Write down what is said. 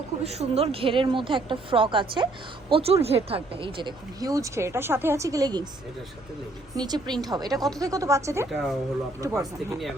খুবই সুন্দর ঘেরের মধ্যে একটা ফ্রক আছে, প্রচুর ঘের থাকবে। এই যে দেখুন হিউজ ঘের। এটার সাথে আছে কি লেগিংস? এটার সাথে লেগিংস, নিচে প্রিন্ট হবে। এটা কত থেকে কত বাচ্চাদের? এটা হলো আপনার 5 থেকে নিয়ে।